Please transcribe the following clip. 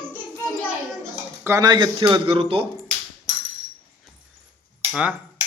का नाही घेत खेळत करू तो? हा.